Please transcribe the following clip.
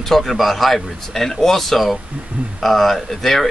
Talking about hybrids, and also there